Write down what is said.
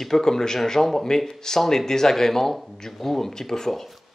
Petit peu comme le gingembre, mais sans les désagréments du goût un petit peu fort.